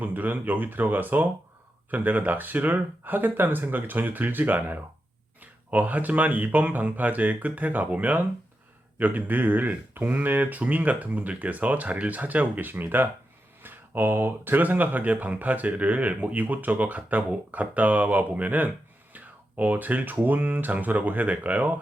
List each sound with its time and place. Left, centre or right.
0.0 s speech: right